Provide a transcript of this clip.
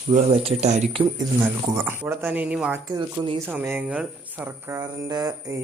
വെച്ചിട്ടായിരിക്കും ഇത് നൽകുക. കൂടെ തന്നെ ഇനി ബാക്കി നിൽക്കുന്ന ഈ സമയങ്ങൾ സർക്കാരിന്റെ ഈ